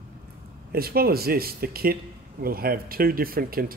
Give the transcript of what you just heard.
As well as this, the kit will have two different containers.